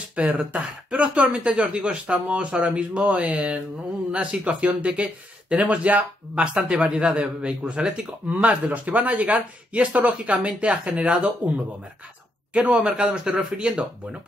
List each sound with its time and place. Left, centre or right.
0.1 s speech: right
12.5 s speech: right